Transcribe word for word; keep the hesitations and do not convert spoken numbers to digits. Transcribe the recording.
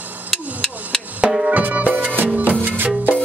Un, dos, tres.